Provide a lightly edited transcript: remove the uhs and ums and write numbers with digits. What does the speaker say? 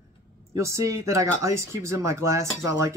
You'll see that I got ice cubes in my glass because I like